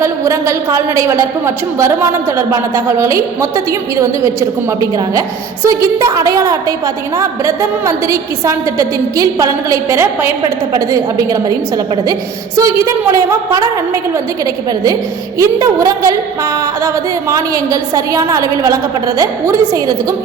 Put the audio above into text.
உரங்கள், கால்நடை வளர்ப்பு மற்றும் வருமானம் தொடர்பான தகவல்களை மொத்தத்தையும் இது வந்து வச்சிருக்கும் அப்படிங்கிறாங்க. ஸோ இந்த அடையாள அட்டை பார்த்தீங்கன்னா பிரதம மந்திரி கிசான் திட்டத்தின் கீழ் பலன்களை பெற பயன்படுத்தப்படுது அப்படிங்கிற மாதிரியும் சொல்லப்படுது. ஸோ இதன் மூலயமா பல நன்மைகள் வந்து கிடைக்கப்படுது. இந்த உரங்கள், அதாவது மானியங்கள் சரியான அளவில் வழங்கப்படுறதை உறுதி செய்யறதுக்கும்.